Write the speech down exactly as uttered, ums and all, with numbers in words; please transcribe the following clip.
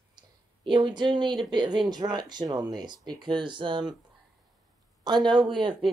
Yeah, we do need a bit of interaction on this because um, I know we have been.